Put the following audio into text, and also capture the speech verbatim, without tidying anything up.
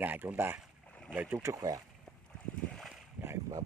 Nhà chúng ta lời chúc sức khỏe. Đấy, và.